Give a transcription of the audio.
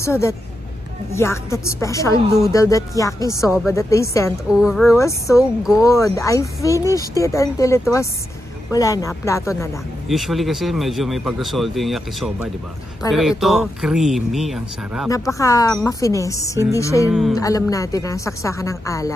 So that special noodle, that yakisoba that they sent over was so good. I finished it until it was, wala na, plato na lang. Usually kasi medyo may pagka-salty yung yakisoba, di ba? Pero ito, creamy, ang sarap. Napaka ma-finesse. Hindi siya yung alam natin na saksakan ng alat.